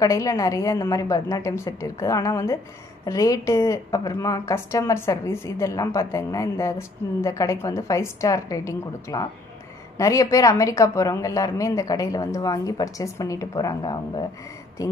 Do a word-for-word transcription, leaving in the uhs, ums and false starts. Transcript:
கடையில் நிறைய இந்த மாதிரி பரதநாட்டியம் செட் இருக்குது. ஆனால் வந்து ரேட்டு, அப்புறமா கஸ்டமர் சர்வீஸ் இதெல்லாம் பார்த்தீங்கன்னா இந்த இந்த கடைக்கு வந்து five star rating கொடுக்கலாம். நிறைய பேர் அமெரிக்கா போகிறவங்க எல்லாருமே இந்த கடையில் வந்து வாங்கி பர்ச்சேஸ் பண்ணிட்டு போகிறாங்க அவங்க.